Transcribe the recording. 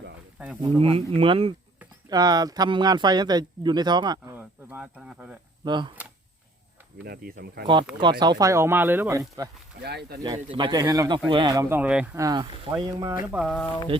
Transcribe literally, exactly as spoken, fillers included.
เหมือนอ่าทำงานไฟตั้งแต่อยู่ในท้องอ่ะ เออไปมาทำงานไฟเลย เหรอ วินาทีสำคัญ กอดกอดเสาไฟออกมาเลยหรือเปล่านี่ ย้ายตอนนี้ สบายใจเราต้องกลัวนะเราต้องระแวง อ่า ไฟยังมาหรือเปล่า เดี๋ยว